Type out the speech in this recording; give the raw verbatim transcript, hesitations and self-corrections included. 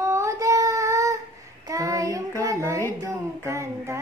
Da kayum kalai dung kanda.